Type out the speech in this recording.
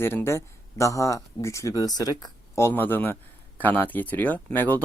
Üzerinde daha güçlü bir ısırık olmadığını kanaat getiriyor. Megalodon.